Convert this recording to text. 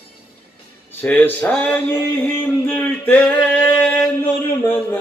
세상이 힘들 때 너를 만나.